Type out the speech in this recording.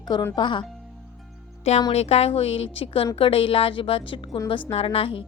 करून पहा. त्यामुळे काय होईल, चिकन कढईला अजिबात चिटकून बसणार नाही.